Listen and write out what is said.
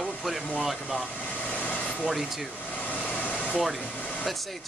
I would put it more like about 42, 40. Let's say.